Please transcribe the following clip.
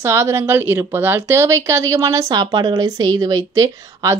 சாதனங்கள் இருப்பதால் தேவைக்கு அதிகமான சாப்பாடுகளை செய்து வைத்து.